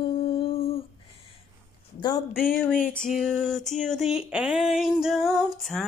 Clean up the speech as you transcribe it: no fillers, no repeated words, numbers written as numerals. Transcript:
God be with you till the end of time.